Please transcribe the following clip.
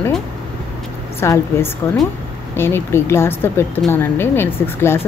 Salt వేసుకొని నేను ఇప్పుడు ఈ గ్లాస్తో పెడుతున్నానండి. నేను 6 గ్లాసెస్.